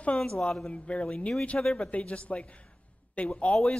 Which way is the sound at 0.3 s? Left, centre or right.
Centre.